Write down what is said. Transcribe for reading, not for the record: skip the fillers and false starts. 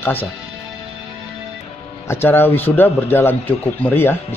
Makassar. Acara wisuda berjalan cukup meriah.